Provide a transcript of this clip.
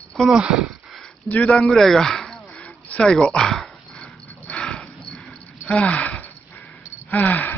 この10段ぐらいが最後。はあ、はあ。